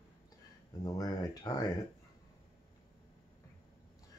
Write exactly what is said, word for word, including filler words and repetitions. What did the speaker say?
And the way I tie it.